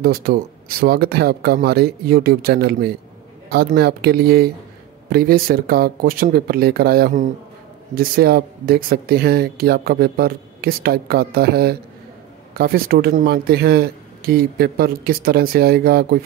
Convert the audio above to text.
दोस्तों, स्वागत है आपका हमारे YouTube channel में। आज मैं आपके लिए प्रीवियस ईयर का क्वेश्चन पेपर लेकर आया हूं, जिससे आप देख सकते हैं कि आपका पेपर किस टाइप का आता है। काफ़ी स्टूडेंट मांगते हैं कि पेपर किस तरह से आएगा, कोई।